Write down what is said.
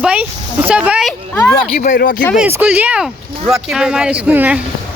ભાઈ, ભાઈ. રોકી ભાઈ, રોકી. તમે સ્કૂલ જાઓ? રોકી. અમારી સ્કૂલ ના.